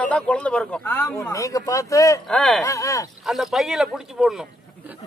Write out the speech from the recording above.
தான் குழந்தை பிறக்கும். நீங்க பார்த்து அந்த பையில புடிச்சு போடணும்.